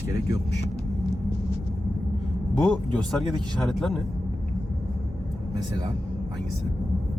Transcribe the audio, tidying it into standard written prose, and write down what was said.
Gerek yokmuş. Bu göstergedeki işaretler ne? Mesela hangisi?